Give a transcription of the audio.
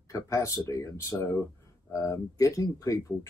capacity. And so getting people